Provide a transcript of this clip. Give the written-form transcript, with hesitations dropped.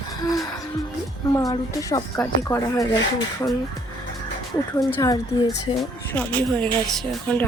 মার উঠে সব কাজই করা হয়ে গেছে, উঠোন উঠোন ঝাড় দিয়েছে, সবই হয়ে গেছে। এখন।